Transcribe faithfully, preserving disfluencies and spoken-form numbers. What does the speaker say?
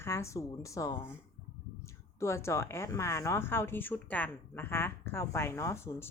คะศูนย์ สอง ตัวเจาะแอดมาเนาะเข้าที่ชุดกันนะคะ เข้าไปเนาะ